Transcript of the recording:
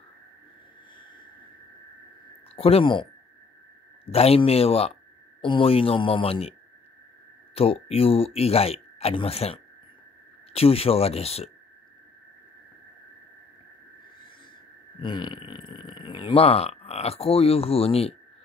これも題名は思いのままにという以外ありません。抽象画です。まあ、こういうふうに。